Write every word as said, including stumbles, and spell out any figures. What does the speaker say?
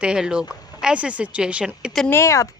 हैं लोग। ऐसे सिचुएशन इतने आप।